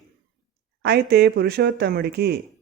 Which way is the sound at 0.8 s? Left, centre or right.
Right.